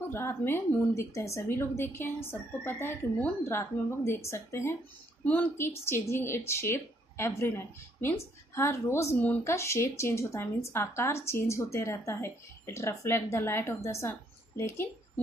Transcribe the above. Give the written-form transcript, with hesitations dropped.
रात में मून दिखता है, सभी लोग देखे हैं, सबको पता है कि मून रात में हम लोग देख सकते हैं। Moon keeps changing its shape every night, means her rose moon का शेप चेंज होता है, मीन्स आकार चेंज होते रहता है। It reflect the light of the sun, लेकिन।